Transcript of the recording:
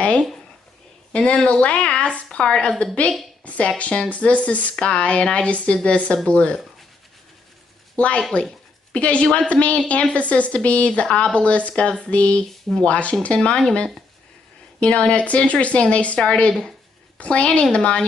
Okay, and then the last part of the big sections, this is sky, and I just did this a blue. Lightly, because you want the main emphasis to be the obelisk of the Washington Monument. You know, and it's interesting, they started planning the monument.